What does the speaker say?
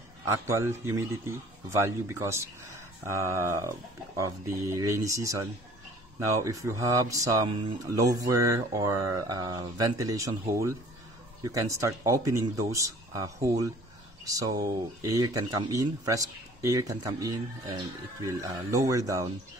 Actual humidity value because of the rainy season. Now, if you have some louver or ventilation hole, you can start opening those hole so air can come in, fresh air can come in, and it will lower down.